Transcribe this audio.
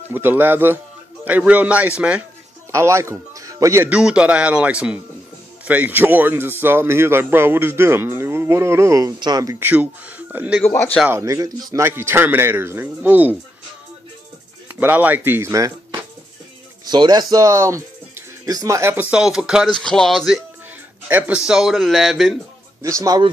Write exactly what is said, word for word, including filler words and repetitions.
With the leather. They real nice, man. I like them. But yeah, dude thought I had on like some fake Jordans or something. And he was like, bro, what is them? What are those? Trying to be cute. Like, nigga, watch out, nigga. These Nike Terminators, nigga. Move. But I like these, man. So that's, um, this is my episode for Cutter's Closet. Episode eleven. This is my review.